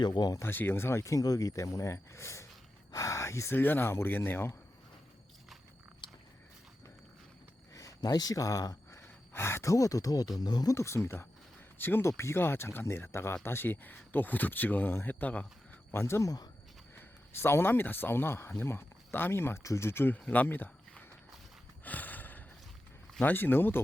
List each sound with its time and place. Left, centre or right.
0.0 s speech: left
0.4 s speech: left
3.5 s speech: left
6.0 s a sound: left
7.7 s speech: left
8.9 s speech: left
10.8 s speech: left
15.9 s speech: left
16.2 s speech: left
16.9 s speech: left
20.1 s speech: left
21.8 s a sound: left
23.2 s speech: left